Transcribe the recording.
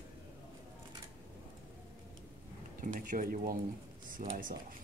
To make sure it won't slice off.